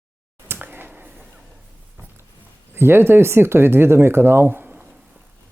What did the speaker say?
Я вітаю всіх, хто відвідав мій канал.